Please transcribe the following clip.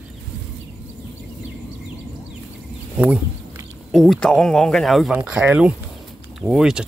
Ui, ui to ngon cả nhà ơi, vàng khè luôn. Ui trời.